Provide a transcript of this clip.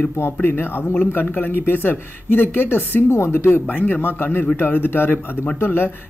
இருப்போம் அப்படின்னு அவங்களும் கண் கலங்கி பேச, இதை கேட்ட சிம்பு வந்துட்டு பயங்கரமா கண்ணீர் விட்டு அழுதுட்டாரு. அது மட்டும் இல்ல,